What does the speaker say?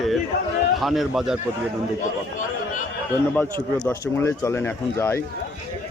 ধানের বাজার প্রতিবেদন দেখতে পাবেন। ধন্যবাদ সুপ্রিয় দর্শক মণ্ডলী, চলেন এখন যাই।